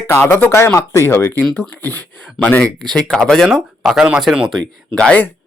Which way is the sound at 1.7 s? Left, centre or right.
Left.